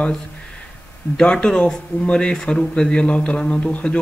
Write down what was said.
Daughter of Umar Farooq रज़ी अल्लाह तआला। तो जो।